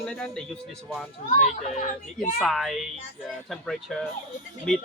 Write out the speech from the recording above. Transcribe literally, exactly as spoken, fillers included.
Like that, they use this one to make the, the inside uh, temperature meat.